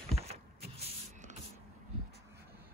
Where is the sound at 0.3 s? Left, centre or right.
Right.